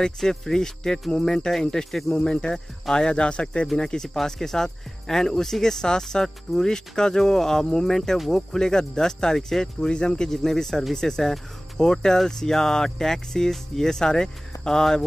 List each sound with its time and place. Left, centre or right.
0.0 s speech: centre
2.1 s speech: left